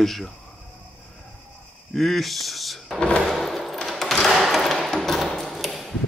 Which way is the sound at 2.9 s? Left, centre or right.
Left.